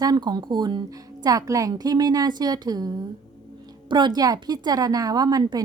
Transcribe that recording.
ของคุณจากแหล่งที่ไม่น่าเชื่อถือ โปรดอย่าพิจารณาว่ามันเป็น